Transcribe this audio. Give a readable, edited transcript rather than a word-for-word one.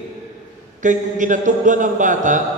Kay kung ginatugduan ang bata,